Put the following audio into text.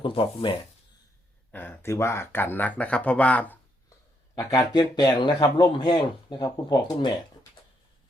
คุณพ่อคุณแม่ ถือว่าอาการหนักนะครับ เพราะว่า อากาศเปลี่ยนแปลงนะครับล่มแห้งนะครับ คุณพ่อคุณแม่